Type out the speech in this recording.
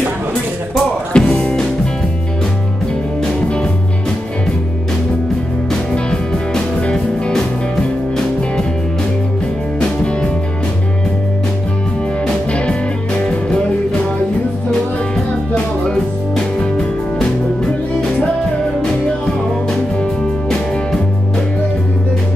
3, 4. Well, you know, I used to like half dollars. They really turned me on. But lately they